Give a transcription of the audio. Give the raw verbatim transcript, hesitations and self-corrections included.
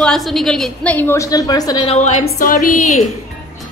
आंसू निकल गए, इतना इमोशनल पर्सन है ना वो। I am sorry.